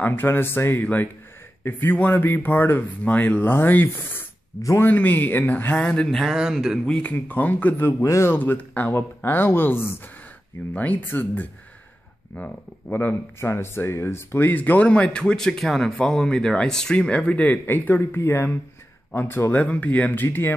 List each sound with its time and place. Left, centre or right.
0.0 s speech: left
4.6 s speech: left
4.8 s speech: left
5.8 s speech: centre
6.3 s speech: centre
6.9 s speech: centre
8.0 s speech: left
8.3 s speech: left
10.7 s speech: left
12.9 s speech: left